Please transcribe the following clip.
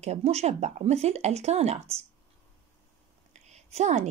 مشبع مثل الكانات. ثاني.